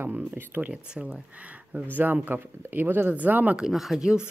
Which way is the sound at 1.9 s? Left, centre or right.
Right.